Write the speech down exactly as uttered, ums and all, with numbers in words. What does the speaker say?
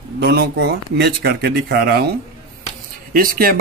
दोनों को मैच करके दिखा रहा हूँ। इसके।